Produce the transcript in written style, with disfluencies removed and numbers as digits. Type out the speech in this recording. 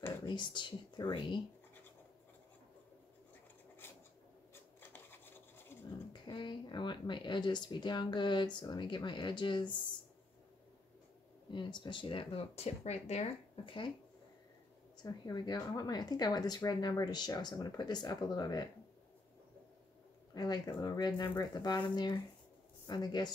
but at least 2, 3. Okay, I want my edges to be down good, so let me get my edges, and especially that little tip right there. Okay, so here we go. I think I want this red number to show, so I'm going to put this up a little bit. I like that little red number at the bottom there on the guest.